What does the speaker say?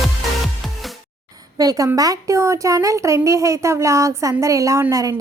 Welcome back to our channel Trendy Haritha Vlogs. అందరు ఎలా ఉన్నారండి?